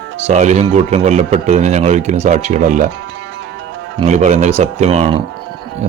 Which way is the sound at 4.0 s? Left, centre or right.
Right.